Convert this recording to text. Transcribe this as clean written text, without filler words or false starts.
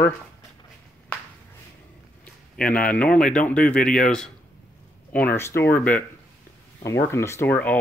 And I normally don't do videos on our store, but I'm working the store all